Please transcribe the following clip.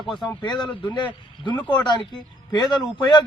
కోసం, పేదలు దున్నుకోవడానికి, పేదలు.